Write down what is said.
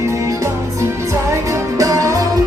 ในตอนสุดท้ายกับเรา